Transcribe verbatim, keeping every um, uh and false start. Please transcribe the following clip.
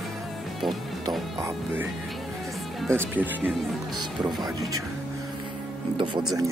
po to, aby bezpiecznie móc prowadzić dowodzenie.